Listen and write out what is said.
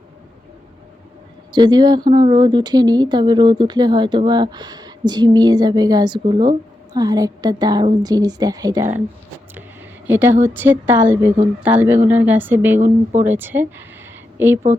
যদিও এখনও রোদ উঠেনি, তবে রোদ উঠলে হয়তোবা ঝিমিয়ে যাবে গাছগুলো। আর একটা দারুণ জিনিস দেখাই, দাঁড়ান। এটা হচ্ছে তাল বেগুন। তাল বেগুনের গাছে বেগুন পড়েছে। এই।